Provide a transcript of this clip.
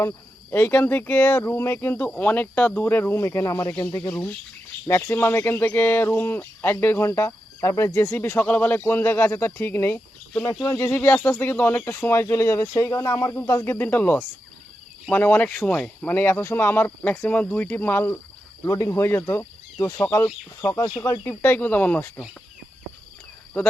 এইখান থেকে রুমে কিন্তু অনেকটা দূরে রুম, এখানে আমার এখান থেকে রুম ম্যাক্সিমাম এখান থেকে রুম 1-1.5 ঘন্টা। তারপরে জেসিবি সকালবেলায় কোন জায়গা আছে তা ঠিক নেই, তো ম্যাক্সিমাম জেসিবি আস্তে আস্তে কিন্তু অনেকটা সময় চলে যাবে। সেই কারণে আমার কিন্তু আজকের দিনটা লস, মানে অনেক সময়, মানে এত সময় আমার ম্যাক্সিমাম 2 টিপ মাল লোডিং হয়ে যেত। তো সকাল সকাল সকাল টিপটাই কিন্তু আমার নষ্ট। তো।